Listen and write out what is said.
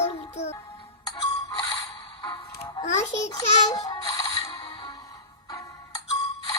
Oldu. Aşitel.